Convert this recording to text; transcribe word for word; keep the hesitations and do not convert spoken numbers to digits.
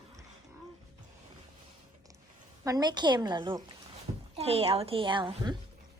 มันไม่เค็มเหรอลูก เทเอาเทเอาหึ